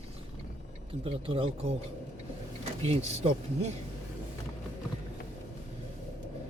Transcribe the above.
Temperatura około 5 stopni.